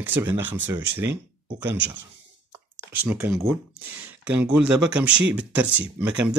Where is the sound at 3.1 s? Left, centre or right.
Centre.